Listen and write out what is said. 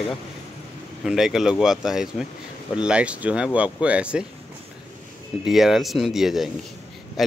Hyundai का लोगो आता है इसमें, और लाइट्स जो हैं वो आपको ऐसे DRLs में दिए जाएंगी।